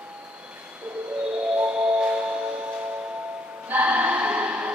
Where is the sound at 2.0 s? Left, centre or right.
Right.